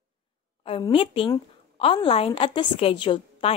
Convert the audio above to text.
Or meeting online at the scheduled time.